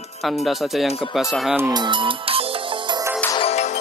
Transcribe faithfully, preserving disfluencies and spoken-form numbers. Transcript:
Anda saja yang kebasahan.